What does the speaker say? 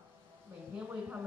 每天为他们。